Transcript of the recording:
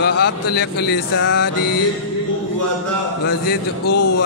وأطلق لساني وزد قوة.